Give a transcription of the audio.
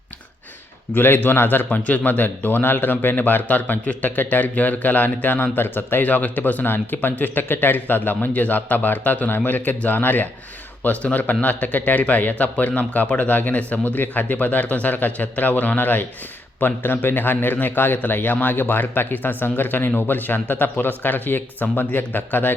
जुलै 2025मध्ये Donald Trump यांनी भारतावर 25% tariff जाहीर केला आणि त्यानंतर 27 ऑगस्टपासून आणखी 25% टॅरिफ लादला. म्हणजेच आता भारतातून अमेरिकेत जाणाऱ्या वस्तूंवर 50% टॅरिफ आहे. याचा परिणाम कापड, दागिने, समुद्री खाद्यपदार्थांसारख्या क्षेत्रावर होणार आहे. पण ट्रम्प यांनी हा निर्णय का घेतला? यामागे भारत पाकिस्तान संघर्ष आणि नोबेल शांतता पुरस्काराशी एक संबंधित एक धक्कादायक.